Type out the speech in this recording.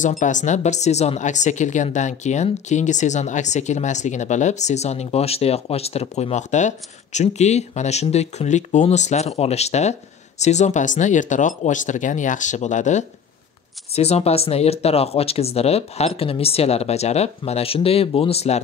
Sezon passni bir sezon aksiya kelgandan keyin keyingi sezon aksiya kelmasligini bilib, sezonning boshidayoq ochtirib qo'ymoqda. Chunki mana shunday kunlik bonuslar olishda sezon passni ertaroq ochtirgan yaxshi bo'ladi. Sezon passni ertaroq ochkizdirib, har kuni missiyalar bajarib, mana shunday bonuslar.